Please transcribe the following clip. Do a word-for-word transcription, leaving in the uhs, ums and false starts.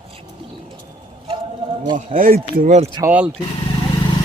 বাহ, এই তোমার ছাওয়াল ঠিক।